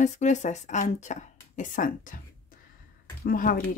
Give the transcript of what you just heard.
Es gruesa, es ancha, es ancha. Vamos a abrir.